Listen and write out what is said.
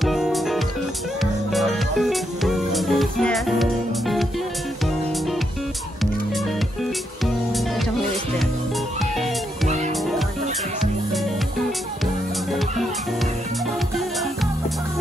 There. The Jongmyo is there. Oh, and the place.